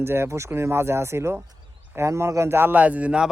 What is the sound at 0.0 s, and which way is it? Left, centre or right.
Speech, right.